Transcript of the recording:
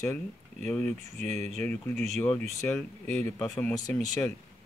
J'ai du clou de girofle, du sel et le parfum Mont Saint-Michel.